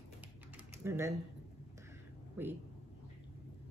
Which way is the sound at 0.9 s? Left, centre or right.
Centre.